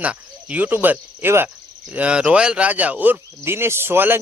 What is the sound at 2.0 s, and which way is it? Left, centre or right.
Speech, centre.